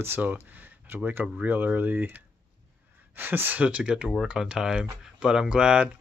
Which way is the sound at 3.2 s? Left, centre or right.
Right.